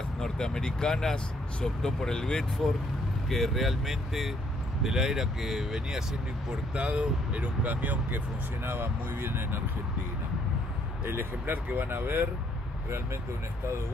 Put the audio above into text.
Norteamericanas se optó por el Bedford, que realmente de la era que venía siendo importado era un camión que funcionaba muy bien en Argentina. El ejemplar que van a ver, realmente un estado